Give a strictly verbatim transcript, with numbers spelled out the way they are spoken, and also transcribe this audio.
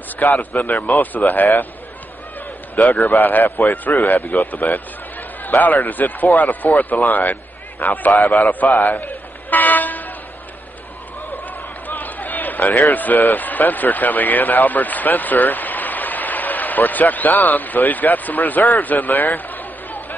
Scott has been there most of the half. Duggar about halfway through had to go at the bench. Ballard has hit four out of four at the line. Now five out of five. And here's uh, Spencer coming in, Albert Spencer for Chuck Daum. So he's got some reserves in there.